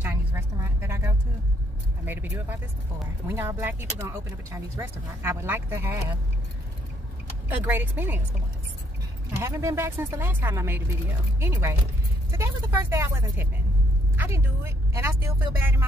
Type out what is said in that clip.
Chinese restaurant that I go to. I made a video about this before. When y'all black people gonna open up a Chinese restaurant, I would like to have a great experience for once. I haven't been back since the last time I made a video. Anyway, today was the first day I wasn't tipping. I didn't do it, and I still feel bad in my